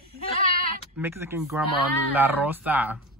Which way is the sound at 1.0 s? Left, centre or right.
Centre.